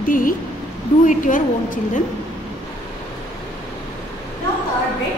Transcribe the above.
D. Do it your own, children. Now third bit.